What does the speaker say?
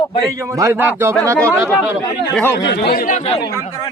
મારી નાખજો, હવે નાખો, નાખો, બેહો.